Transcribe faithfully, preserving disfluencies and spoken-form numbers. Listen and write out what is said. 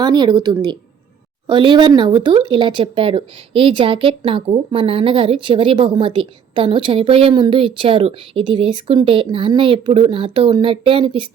అని అడుగుతుంది. ఒలివర్ నవ్వుతూ ఇలా చెప్పాడు, ఈ జాకెట్ నాకు మా నాన్నగారి చివరి బహుమతి. తను చనిపోయే ముందు ఇచ్చారు. ఇది వేసుకుంటే నాన్న ఎప్పుడు నాతో ఉన్నట్టే అనిపిస్తుంది.